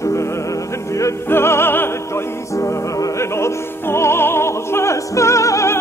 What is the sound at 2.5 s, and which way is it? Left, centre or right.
Opera, left.